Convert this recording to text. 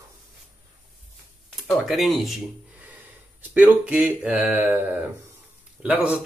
Allora, cari amici, spero che la rasatura